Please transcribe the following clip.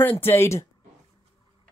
Indeed.